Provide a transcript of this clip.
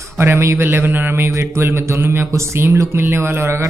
और MIUI 11 और MIUI 12 में दोनों में आपको सेम लुक मिलने वाला है। और अगर